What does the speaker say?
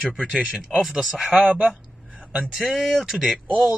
Interpretation of the Sahaba until today. All.